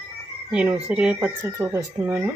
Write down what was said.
నేను ఉసిరికాయ పచ్చడి చూపిస్తున్నాను.